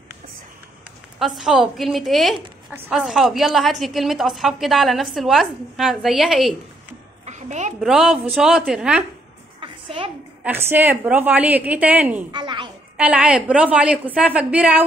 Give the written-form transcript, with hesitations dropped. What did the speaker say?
أصحاب. كلمة إيه؟ أصحاب. أصحاب. يلا هات لي كلمة أصحاب كده على نفس الوزن. ها، زيها إيه؟ أحباب. برافو شاطر. ها. أخشاب. اخشاب، برافو عليك. إيه تاني؟ ألعاب. العاب، برافو عليك. وسقفه كبيرة قوي.